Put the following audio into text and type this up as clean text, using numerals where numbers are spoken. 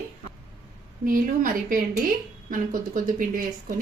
నీళ్ళు మరిగిపోయండి. మనం కొద్ది కొద్ది పిండి వేసుకొని.